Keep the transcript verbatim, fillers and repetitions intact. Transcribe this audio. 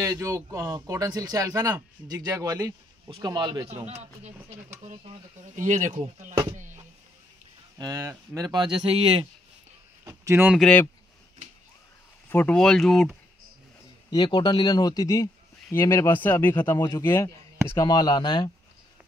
जो cotton silk shelf है ना, जिग जैग वाली, उसका माल बेच रहा हूँ। ये देखो आ, मेरे पास जैसे ये chinon crepe, football jute, ये कॉटन लीलन होती थी, ये मेरे पास से अभी ख़त्म हो चुकी है, इसका माल आना है।